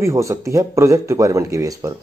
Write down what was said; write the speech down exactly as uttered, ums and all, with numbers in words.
भी हो सकती है प्रोजेक्ट रिक्वायरमेंट के बेस पर।